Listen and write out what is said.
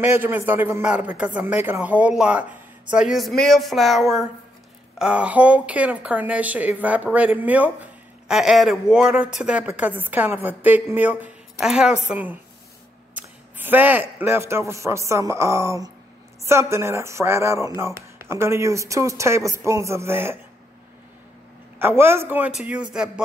Measurements don't even matter because I'm making a whole lot. So I use meal flour, a whole can of Carnation evaporated milk. I added water to that because it's kind of a thick milk. I have some fat left over from some something that I fried. I don't know. I'm going to use 2 tablespoons of that. I was going to use that